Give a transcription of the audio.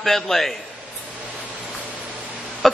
Bed lathe.